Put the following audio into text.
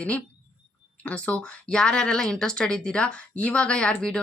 So ಯಾರ್ಯಾರೆಲ್ಲ interested ಇದ್ದೀರಾ, ಇವಾಗ ಯಾರು ವೀಡಿಯೋ.